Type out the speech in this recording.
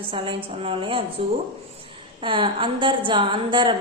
சாலைன்னு சொன்னோம் இல்லையா, ஜூ. அந்தர் ஜா, அந்தர்.